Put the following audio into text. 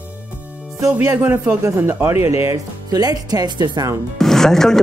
So we are going to focus on the audio layers, so let's test the sound. Welcome to